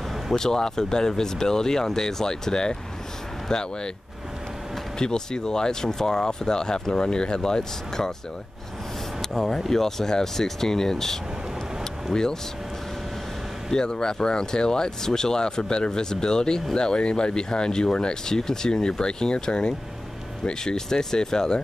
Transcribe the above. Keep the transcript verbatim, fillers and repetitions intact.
which allow for better visibility on days like today. That way, people see the lights from far off without having to run your headlights constantly. All right, you also have sixteen inch wheels. You have the wraparound taillights, which allow for better visibility. That way anybody behind you or next to you can see when you're braking or turning. Make sure you stay safe out there.